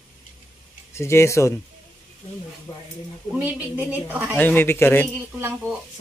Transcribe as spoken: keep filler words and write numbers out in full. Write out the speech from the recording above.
Si Jason. Umibig din ito. Ay, umibig ka rin? Tinigil ko lang po.